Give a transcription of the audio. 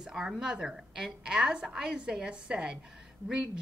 Our mother. And as Isaiah said,